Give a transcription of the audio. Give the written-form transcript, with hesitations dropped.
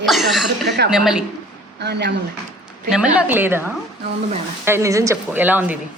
నెమలి. నెమలి. నెమలిలాగా లేదా? ఉంది మేడం. నిజం చెప్పు, ఎలా ఉంది ఇది?